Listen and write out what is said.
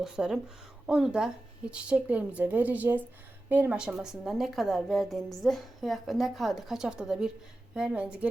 Dostlarım. Onu da çiçeklerimize vereceğiz. Verim aşamasında ne kadar verdiğinizi veya ne kadar, kaç haftada bir vermeniz.